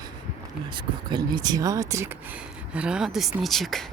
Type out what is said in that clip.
Наш кукольный театрик, радусничек.